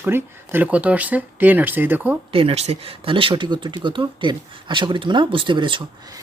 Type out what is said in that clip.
করি, তাহলে কত আসছে? 10 আসছে। এই দেখো 10 আসছে। তাহলে সঠিক উত্তরটি কত? 10। আশা করি তোমরা বুঝতে পেরেছো।